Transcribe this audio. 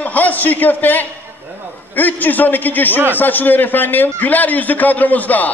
Has çiğ köfte 312. Şubesi açılıyor efendim. Güler yüzlü kadromuzda.